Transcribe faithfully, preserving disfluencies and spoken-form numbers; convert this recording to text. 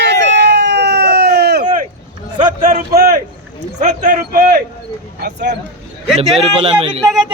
सत्तर रुपये, सत्तर रुपये. డెబ్బై రూపాయలు అమ్మింది.